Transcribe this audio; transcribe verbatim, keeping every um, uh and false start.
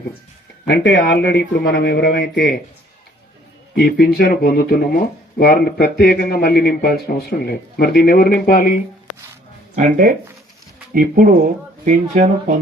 అంటే ఆల్రెడీ ఇప్పుడు మనం ఎవరైతే ఈ పింఛను పొందుతున్నామో వారిని ప్రత్యేకంగా మళ్ళీ నింపాల్సిన అవసరం లేదు. మరి దీన్ని ఎవరు నింపాలి అంటే ఇప్పుడు పింఛను.